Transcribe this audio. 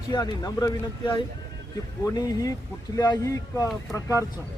आणि नम्र विनंती आहे की कोणीही कुठल्याही प्रकारचं.